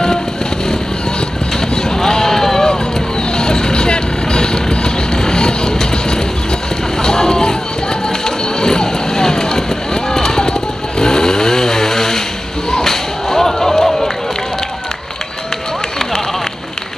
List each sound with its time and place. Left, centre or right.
1.8 s a sound: centre
3.3 s vehicle: centre
7.0 s a sound: centre
8.5 s vehicle: centre
11.0 s chainsaw: centre
12.7 s music: centre